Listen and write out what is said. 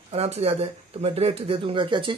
आराम से याद है। तो मैं डायरेक्ट दे दूंगा क्या चीज़।